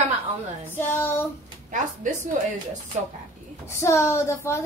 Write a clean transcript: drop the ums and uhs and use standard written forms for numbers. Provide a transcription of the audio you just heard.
My own lunch. So this one is so packy. So the father.